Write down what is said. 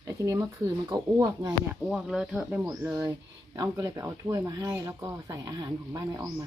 แล้วทีนี้เมื่อคืนมันก็อ้วกไงเนี่ยอ้วกเลอะเทอะไปหมดเลยแม่อ้อมก็เลยไปเอาถ้วยมาให้ แล้วก็ใส่อาหารของบ้านแม่อ้อมมา